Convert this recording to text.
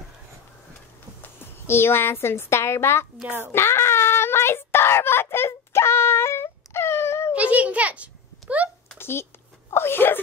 You want some Starbucks? No. Nah, my Starbucks is gone. Hey, Keaton, catch. Boop. Keat. Oh, yes.